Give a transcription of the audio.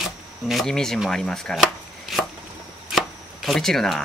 ネギみじんもありますから。飛び散るな。